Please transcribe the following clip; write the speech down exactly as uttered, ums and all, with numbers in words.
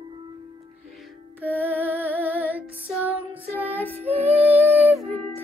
Bird songs at even.